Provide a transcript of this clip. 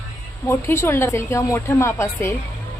मोठी शोल्डर असेल किंवा मोठं माप असेल.